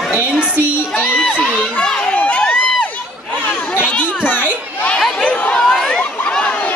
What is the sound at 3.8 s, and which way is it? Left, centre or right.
Children playing, left.